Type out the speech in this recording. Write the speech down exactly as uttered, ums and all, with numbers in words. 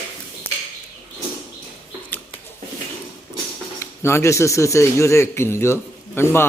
นอนอยู่ซื่อๆอยู่ได้กินอยู่มันบ่